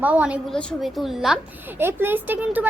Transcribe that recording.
অনেকগুলো ছবি তুললাম। এই প্লেসটা কিন্তু।